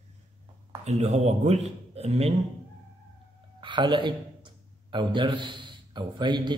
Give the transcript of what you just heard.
اللي هو جزء من حلقة أو درس أو فايدة.